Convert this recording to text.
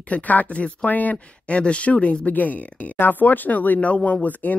Concocted his plan and the shootings began. Now, fortunately, no one was injured.